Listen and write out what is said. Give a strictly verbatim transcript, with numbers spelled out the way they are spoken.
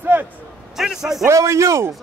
Genesis. Where were you?